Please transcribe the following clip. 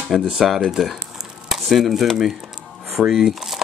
and decided to send them to me free.